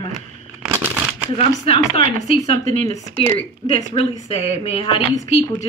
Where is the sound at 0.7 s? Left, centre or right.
Centre.